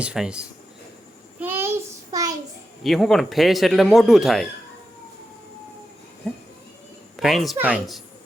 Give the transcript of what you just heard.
Fries. French fries. એ હું પણ face એટલે મોઢું થાય. French fries.